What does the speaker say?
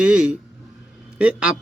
Et.